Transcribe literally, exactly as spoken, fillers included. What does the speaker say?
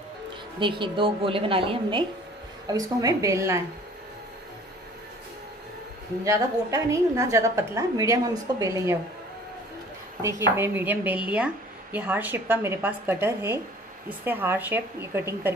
देखिए दो गोले बना लिए हमने। अब इसको हमें बेलना है, ज़्यादा मोटा नहीं ना ज़्यादा पतला, मीडियम हम इसको बेलेंगे। अब देखिए मैं मीडियम बेल लिया। ये हार्ट शेप का मेरे पास कटर है, इससे हार्ट शेप ये कटिंग कर।